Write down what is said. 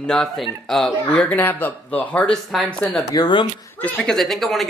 Nothing. We're gonna have the hardest time setting up your room, just because I think I want to